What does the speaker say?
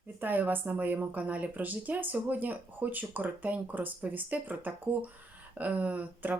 Вітаю вас на моєму каналі про життя. Сьогодні хочу коротенько розповісти про таку траву.